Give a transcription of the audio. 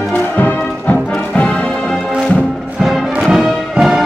(no speech)